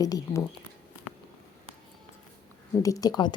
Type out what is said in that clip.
দেখব। দেখতে কত।